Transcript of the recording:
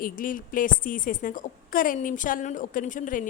Idli plates తీసేసినాక ఒక్క 2 నిమిషాల నుండి 1 నిమిషం 2.